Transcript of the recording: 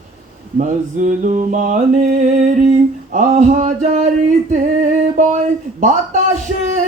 মজলুমানেরি আহাজারিতে বয় বাতাসে।